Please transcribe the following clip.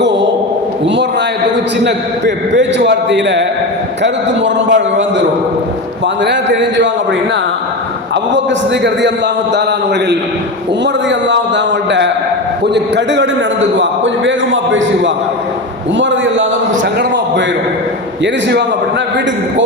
Umar நாயகத்துக்கும் சின்ன பேச்சுவார்த்தையில் கருத்து முரண்பாடு வந்துடும். இப்போ அந்த நேரத்தில் என்ன செய்வாங்க அப்படின்னா, அபூபக்கர் சித்திக் ரலியல்லாஹு தஆலா அவர்கள் உமர் ரலியல்லாஹு தஆலாட்ட கொஞ்சம் கடுகடு நடந்துக்குவாங்க, கொஞ்சம் வேகமாக பேசிக்குவாங்க. உமர் ரலியல்லாஹு சங்கடமாக போயிடும். என்ன செய்வாங்க அப்படின்னா, வீட்டுக்கு